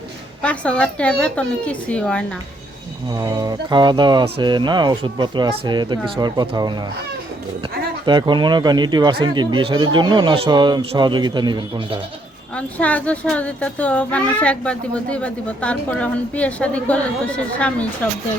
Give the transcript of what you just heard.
5,000 টাকা বেতনে কিছুই হয় না। খাওয়া দাওয়া আছে না, ওষুধপত্র আছে, তো কিছু আর কথাও না। তো এখন মনে করেন ইউটিউব আসেন কি বিয়ে শাদীর জন্য না সহযোগিতা নেবেন, কোনটা? এখন সাহায্য সহযোগিতা তো মানুষ একবার দিব, দুইবার দিব, তারপরে এখন বিয়ে শাদী করলে তো সে স্বামী সব।